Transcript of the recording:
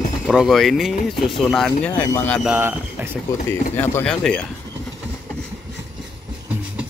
Progo ini susunannya emang ada eksekutifnya atau LD ya?